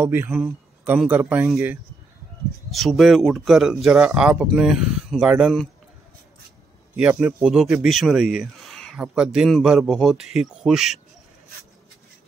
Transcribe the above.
भी हम कम कर पाएंगे। सुबह उठकर ज़रा आप अपने गार्डन या अपने पौधों के बीच में रहिए, आपका दिन भर बहुत ही खुश।